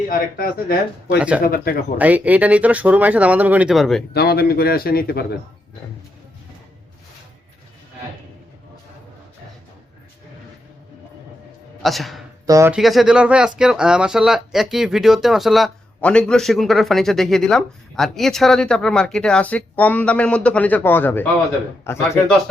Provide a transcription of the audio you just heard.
আরেকটা আছে দেখেন, 35,000 টাকা পড়বে। এইটা নিতে হলে শোরুমে এসে দামাদামি করে নিতে পারবে। দামাদামি করে এসে নিতে পারবে। আচ্ছা, তো ঠিক আছে দেলোয়ার ভাই, আজকের মাশাআল্লাহ একই ভিডিওতে মাশাআল্লাহ অনেকগুলো সেগুন কাঠের ফার্নিচার দেখিয়ে দিলাম। আর এছাড়া যদি আপনার মার্কেটে আসে কম দামের মধ্যে ফার্নিচার পাওয়া যাবে। পাওয়া যাবে। আচ্ছা, মার্কেটে 10।